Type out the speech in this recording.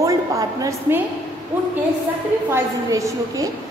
Old partners में उनके sacrificing ratio के।